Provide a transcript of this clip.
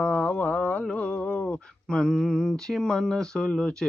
భావాలు మంచి మనసులు.